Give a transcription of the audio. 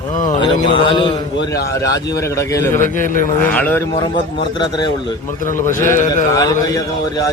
അതിന്റെ വാല് ഒരു രാജീവ് വരെ കിടക്കയില്ല. കിടക്കയില്ലാണ്. ആളൊരു മുറത്തിനത്രേ ഉള്ളു. മുറത്തിനുള്ള പക്ഷേ കാല് കൈയൊക്കെ ഒരു.